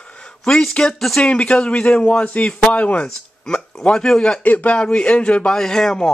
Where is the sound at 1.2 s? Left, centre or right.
Left.